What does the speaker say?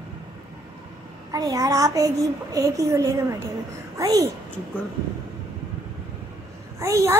अरे यार आप एक ही को लेकर बैठे हुए। अरे चुप कर। अरे यार।